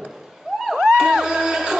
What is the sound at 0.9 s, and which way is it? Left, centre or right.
Music, centre.